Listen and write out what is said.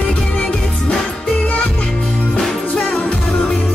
Beginning, it's not the end. Things will never be the